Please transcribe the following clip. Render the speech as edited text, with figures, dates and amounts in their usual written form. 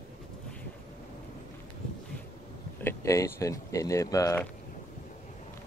Adjacent cinema.